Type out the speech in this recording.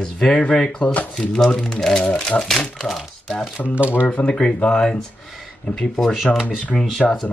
It's very, very close to loading up WIXOSS. That's from the word from the grapevines, and people were showing me screenshots and